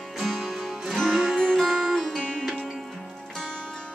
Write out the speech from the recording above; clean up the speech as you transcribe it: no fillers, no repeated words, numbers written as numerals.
Ooh.